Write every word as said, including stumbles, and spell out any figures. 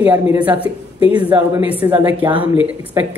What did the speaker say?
यार मेरे हिसाब से तेईस हज़ार रुपये में इससे ज़्यादा क्या हम एक्सपेक्ट।